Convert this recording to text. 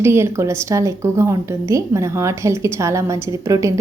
HDL cholesterol ఎక్కువగా ఉంటుంది. మన హార్ట్ హెల్త్కి చాలా మంచిది. ప్రోటీన్.